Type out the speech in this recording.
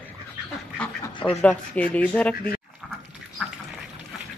और डक्स के लिए इधर रख दिया।